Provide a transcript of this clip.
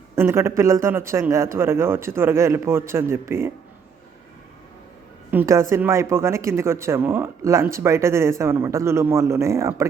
ఎందుకంటే పిల్లలతో వచ్చాం కదా, త్వరగా వచ్చి త్వరగా వెళ్ళిపోవచ్చు అని చెప్పి. ఇంకా సినిమా అయిపోగానే కిందికి వచ్చాము. లంచ్ బయట తినేసామన్నమాట లులు మాల్లోనే. అప్పటికి.